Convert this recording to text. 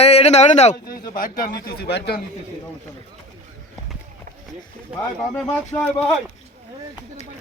এটা নাও, এটা নাও। বাইকটা নিতেছি, বাইকটা নিতেছি, সমস্যা নেই। ভাই, বামে মাছ নাই ভাই।